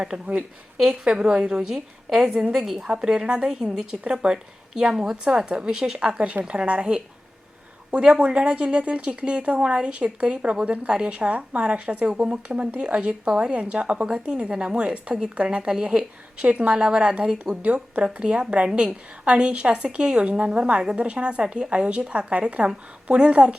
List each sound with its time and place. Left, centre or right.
0.8 s a woman's voice: centre